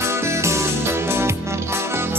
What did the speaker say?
(no speech)